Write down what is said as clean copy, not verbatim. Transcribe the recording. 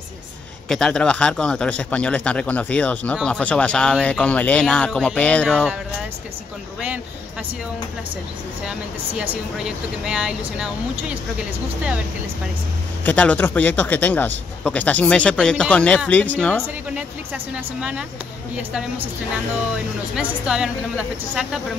¿Qué tal trabajar con actores españoles tan reconocidos, ¿no? Como Alfonso Bassave, como Elena, Pedro, como Pedro. La verdad es que sí, con Rubén ha sido un placer. Sinceramente sí ha sido un proyecto que me ha ilusionado mucho y espero que les guste, a ver qué les parece. ¿Qué tal otros proyectos que tengas? Porque estás inmerso en proyectos con Netflix, ¿no? Terminé una serie con Netflix hace una semana y estaremos estrenando en unos meses. Todavía no tenemos la fecha exacta, pero